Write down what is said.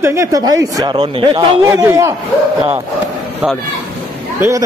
En este país. Ya, Ronnie. Está bueno ya. Ya, dale.